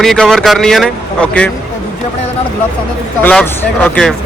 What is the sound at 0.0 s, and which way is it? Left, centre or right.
A man's voice, centre.